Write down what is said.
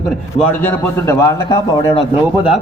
వాడు చనిపోతుంటే వాళ్ళ కాపాడేవాడు ద్రౌపద.